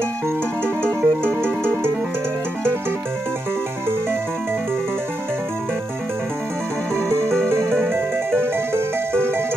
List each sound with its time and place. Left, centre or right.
0.8 s music: right
7.4 s music: right